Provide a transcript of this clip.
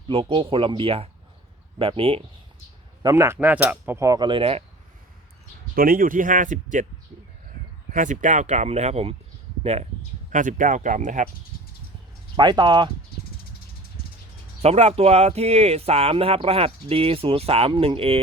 โลโก้โคลัมเบีย แบบนี้ น้ำหนักน่าจะพอๆกันเลยนะ ตัวนี้อยู่ที่ 57 59 กรัมนะครับผม เนี่ย 59 กรัมนะครับ ไปต่อสำหรับตัวที่ 3 นะครับ รหัส D031A